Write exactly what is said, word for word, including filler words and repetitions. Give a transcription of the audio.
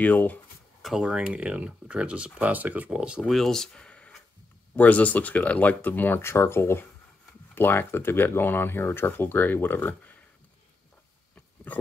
Coloring in the translucent plastic as well as the wheels. Whereas this looks good. I like the more charcoal black that they've got going on here, or charcoal gray, whatever.